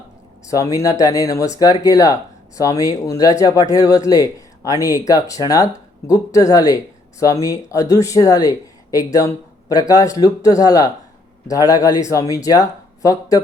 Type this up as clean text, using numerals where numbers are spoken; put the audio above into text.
स्वामींना त्याने नमस्कार केला. स्वामी उंदराच्या पाठीवर बसले आणि एका क्षणात गुप्त झाले. स्वामी अदृश्य झाले. एकदम प्रकाश लुप्त झाला. झाडाखाली स्वामींच्या फक्त.